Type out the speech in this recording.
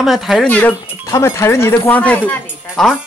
他们抬着你的棺材走啊。